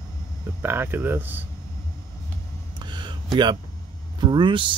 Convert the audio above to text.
The back of this. We got Bruce